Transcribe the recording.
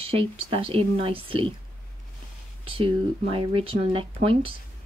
Shaped that in nicely to my original neck point.